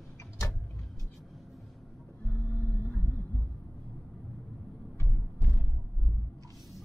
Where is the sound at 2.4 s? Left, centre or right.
Left.